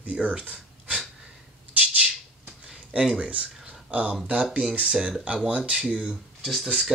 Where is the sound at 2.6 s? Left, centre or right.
Centre.